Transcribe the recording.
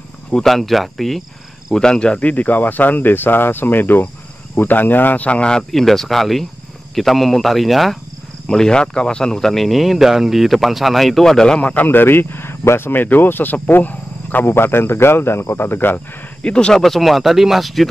Hutan jati di kawasan Desa Semedo. Hutannya sangat indah sekali. Kita memutarinya, melihat kawasan hutan ini, dan di depan sana itu adalah makam dari Mbah Semedo, sesepuh Kabupaten Tegal dan Kota Tegal. Itu sahabat semua, tadi masjid.